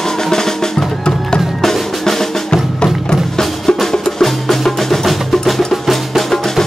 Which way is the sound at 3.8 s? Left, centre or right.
Centre.